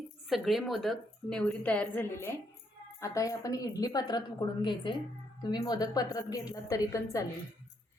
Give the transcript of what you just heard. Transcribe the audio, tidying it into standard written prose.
सगळे मोदक नेवरी तयार झालेले आहे. आता हे आपण इडली पात्रात उकडून घ्यायचे. तुम्ही मोदक पात्रात घेतलात तरी पण चालेल.